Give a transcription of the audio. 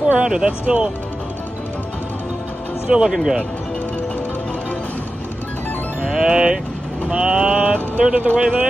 400, that's still looking good. All right, come on, third of the way there.